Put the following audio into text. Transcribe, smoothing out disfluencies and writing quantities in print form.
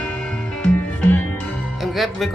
Em ghép với.